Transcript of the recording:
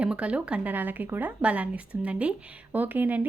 ఎముకలు కండరాలకి కూడా బలాన్ని ఇస్తుందండి. ఓకేనండి.